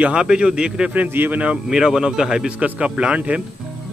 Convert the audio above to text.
यहाँ पे जो देख रहे हैं फ्रेंड्स, ये मेरा one of the hibiscus का प्लांट है।